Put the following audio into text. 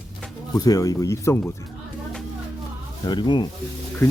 보세요. 이거 잎성 보세요. 자, 그리고.